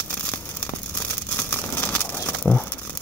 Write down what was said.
가지고.